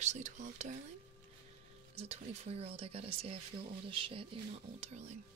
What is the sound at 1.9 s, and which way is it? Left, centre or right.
Speech, centre.